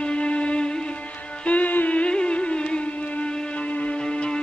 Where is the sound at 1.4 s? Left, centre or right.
Left.